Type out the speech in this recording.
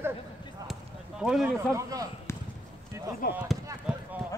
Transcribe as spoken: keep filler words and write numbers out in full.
Кой да сам?